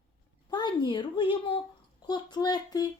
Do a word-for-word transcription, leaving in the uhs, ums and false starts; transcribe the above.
Паніруємо котлети.